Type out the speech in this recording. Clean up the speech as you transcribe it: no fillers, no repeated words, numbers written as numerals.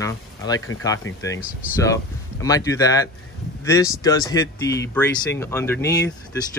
I like concocting things, so I might do that. This does hit the bracing underneath. This